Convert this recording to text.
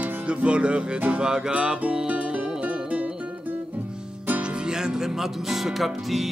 de voleurs et de vagabonds. Je viendrai, ma douce captive.